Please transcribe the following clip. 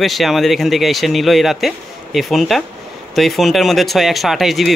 সে আমাদের এখান থেকে এসে নিল এই রাতে এই ফোনটা। তো এই ফোনটার মধ্যে 6/128 জিবি।